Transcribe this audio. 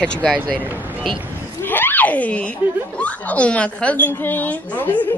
Catch you guys later. Peace. Hey! Oh, my cousin came.